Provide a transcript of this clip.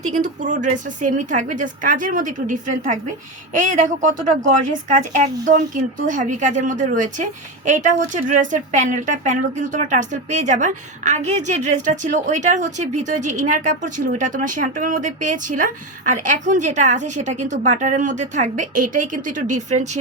কিন্তু পুরো ড্রেসটা সেমই থাকবে, জাস্ট কাজের মধ্যে একটু ডিফারেন্ট থাকবে। এই যে দেখো কতটা গর্জিয়াস কাজ, একদম কিন্তু হেভি কাজের মধ্যে রয়েছে। এটা হচ্ছে ড্রেসের প্যানেলটা, প্যানেলও কিন্তু তোমরা টার্সেল পেয়ে যাবা। আগে যে ড্রেসটা ছিল ওইটার হচ্ছে ভিতরে যে ইনার কাপড় ছিল ওইটা তোমরা শ্যান্টমের মধ্যে পেয়েছিলা, আর এখন যেটা আছে সেটা কিন্তু বাটারের মধ্যে থাকবে। এটাই কিন্তু একটু ডিফারেন্ট ছিল।